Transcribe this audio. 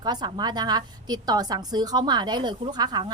ก็สามารถนะคะ ติดต่อสั่งซื้อเข้ามาได้เลยคุณลูกค้าขา